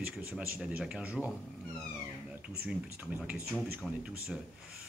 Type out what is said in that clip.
Puisque ce match il a déjà 15 jours, on a tous eu une petite remise en question, puisqu'on est tous